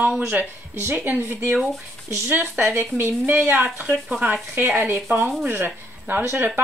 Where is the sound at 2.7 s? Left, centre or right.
Right.